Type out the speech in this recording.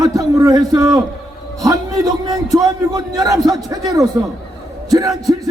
바탕으로 해서 한미동맹 주한미군 연합사 체제로서 지난